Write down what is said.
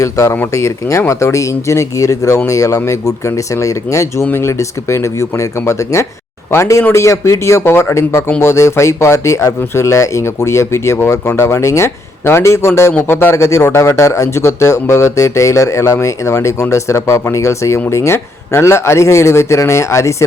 தரம் மட்டும் இருக்குங்க. மற்றபடி இன்ஜினு, கீரு, கிரவுண்டு எல்லாமே குட் கண்டிஷனில் இருக்குங்க. ஜூமிங்கில் disk paint view பண்ணியிருக்கேன், பார்த்துக்குங்க. வண்டியினுடைய பிடிஓ பவர் அப்படின்னு பார்க்கும்போது 5 பார்ட்டி ஆர்பிஎம் ஸ்பீடில் இயங்கக்கூடிய பிடிஓ பவர் கொண்ட வண்டிங்க. இந்த வண்டியை கொண்டு 36 கத்தி ரோட்டாவேட்டர், 5 கொத்து, 9 கொத்து டெய்லர் எல்லாமே இந்த வண்டி கொண்டு சிறப்பாக பணிகள் செய்ய முடியுங்க. நல்ல அதிக இழுவை திறனை.